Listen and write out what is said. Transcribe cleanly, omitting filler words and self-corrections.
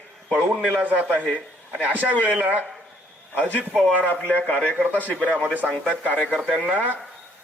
पळवून नेला जात आहे. आणि अशा वेळेला अजित पवार आपल्या कार्यकर्ता शिबिरामध्ये सांगतात कार्यकर्त्यांना.